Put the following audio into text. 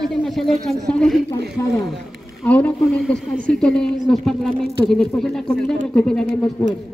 Demasiado cansados y cansadas. Ahora con el descansito de los parlamentos y después de la comida recuperaremos fuerza.